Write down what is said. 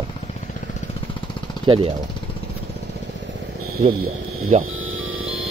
चले आओ, रुक जाओ, जाओ।